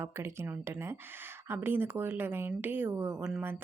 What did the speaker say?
கிடைக்கணுன்ட்டுன்னு. அப்படி இந்த கோயிலில் வேண்டி 1 மந்த்.